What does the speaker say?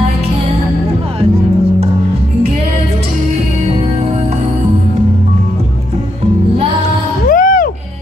I can give to you. Love.